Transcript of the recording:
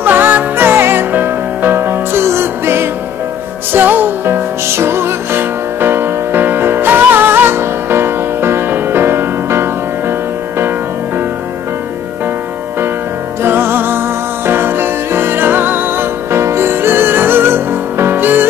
My friend, to have been so sure. Ah. Da, do, do, da, do, do, do.